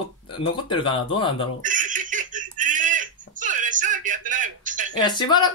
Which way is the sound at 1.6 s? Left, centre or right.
Right.